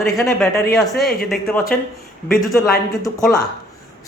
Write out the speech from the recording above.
এখানে ব্যাটারি আছে, এই যে দেখতে পাচ্ছেন বিদ্যুতের লাইন কিন্তু খোলা।